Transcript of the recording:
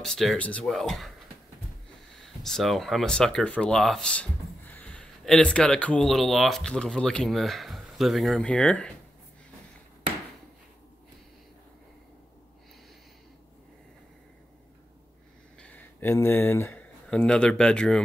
Upstairs as well. So I'm a sucker for lofts. And it's got a cool little loft overlooking the living room here. And then another bedroom.